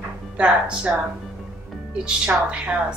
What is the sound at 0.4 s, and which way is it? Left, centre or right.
Speech, centre.